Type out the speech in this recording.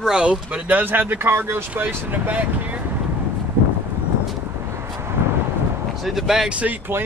Row, but it does have the cargo space in the back here. See the back seat, plenty.